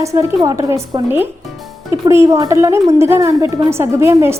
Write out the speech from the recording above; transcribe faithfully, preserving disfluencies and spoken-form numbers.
Glass వరకు water వేసుకోండి. ఇప్పుడు ఈ వాటర్లోనే ముందుగా నానబెట్టుకున్న సగ్గుబియ్యం వేస్తున్నాను.